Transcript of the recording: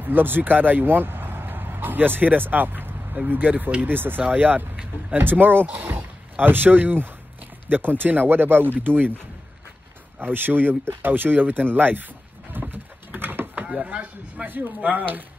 Luxury car that you want, just hit us up and we'll get it for you. This is our yard. And tomorrow I'll show you the container, whatever we'll be doing. I'll show you everything live. Yeah.